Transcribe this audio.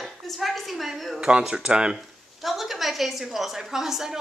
I was practicing my move. Concert time. Don't look at my face too close. I promise I don't.